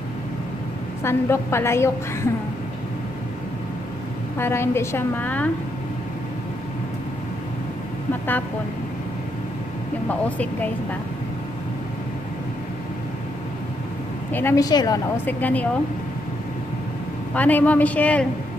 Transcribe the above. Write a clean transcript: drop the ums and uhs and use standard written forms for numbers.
Sandok palayok. Para hindi siya matapon. Yung mausik guys ba. Yan na Michelle, oh, nausik gani oh. Paano mo Michelle?